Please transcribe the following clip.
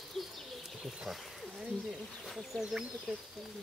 Ça gêne peut-être.